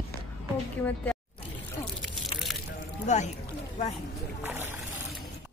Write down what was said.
ಹೋಗಿ ಮತ್ತೆ. Waheguru Waheguru.